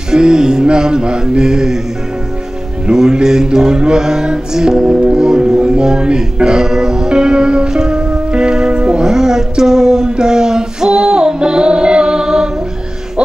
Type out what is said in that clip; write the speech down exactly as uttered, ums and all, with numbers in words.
Finamane lulendo lwandi olumoneka watonda Mfumu.